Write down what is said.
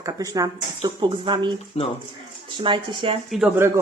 Taka pyszna. Stuk puk z wami. No. Trzymajcie się. I dobrego.